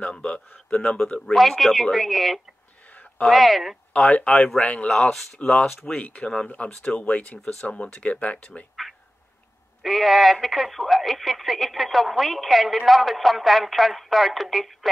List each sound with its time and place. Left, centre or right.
0.0 s a man's voice: centre
1.3 s speech: centre
2.9 s a sound: left
3.3 s speech: centre
4.0 s a man's voice: centre
5.1 s a man's voice: centre
5.9 s speech: left
9.8 s speech: centre